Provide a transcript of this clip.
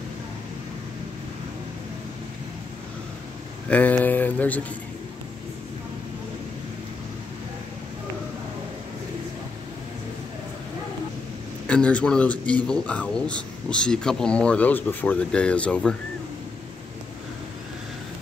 And there's a key. And there's one of those evil owls. We'll see a couple more of those before the day is over.